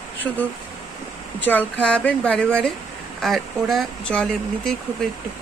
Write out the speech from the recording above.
শুধু জল খাওয়াবেন বারে বারে, আর ওরা জল এমনিতেই খুব একটু।